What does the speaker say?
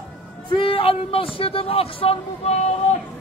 في المسجد الأقصى المبارك.